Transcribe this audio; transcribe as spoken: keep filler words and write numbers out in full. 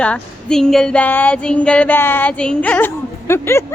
Jingle bell, jingle bell, jingle.